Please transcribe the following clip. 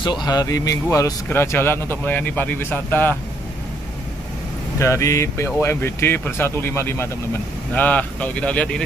Besok hari Minggu harus segera jalan untuk melayani pariwisata dari POMWD Bersatu 55 teman-teman. Nah, kalau kita lihat ini